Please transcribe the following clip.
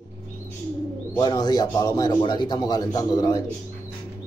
Buenos días, Palomero. Por aquí estamos calentando otra vez.